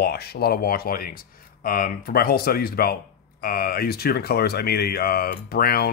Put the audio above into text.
Wash, a lot of wash, a lot of inks. For my whole set, I used two different colors. I made a brown.